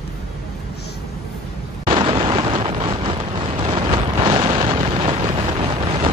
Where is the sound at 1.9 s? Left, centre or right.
Centre.